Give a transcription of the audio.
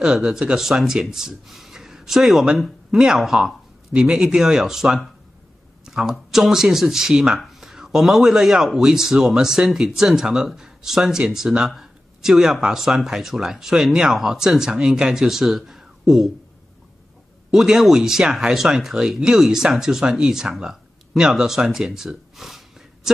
的这个酸碱值。所以我们尿里面一定要有酸，好，中性是7嘛。我们为了要维持我们身体正常的酸碱值呢，就要把酸排出来。所以尿正常应该就是5，5.5以下还算可以，6以上就算异常了，尿的酸碱值。这